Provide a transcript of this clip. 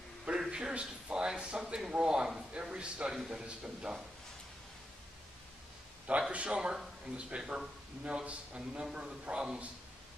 But it appears to find something wrong with every study that has been done. Dr. Schomer, in this paper, notes a number of the problems.